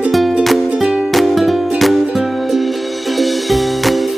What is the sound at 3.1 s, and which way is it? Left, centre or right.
Music, centre.